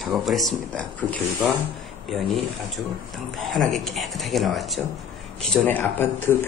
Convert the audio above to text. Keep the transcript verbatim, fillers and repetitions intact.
작업을 했습니다. 그 결과 면이 아주 평편하게 깨끗하게 나왔죠. 기존의 아파트.